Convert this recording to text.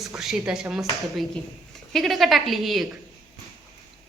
खुशीत अशा मस्तपैकी. इकडे का टाकली ही एक?